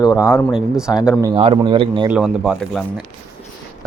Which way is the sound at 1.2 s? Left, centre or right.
Right.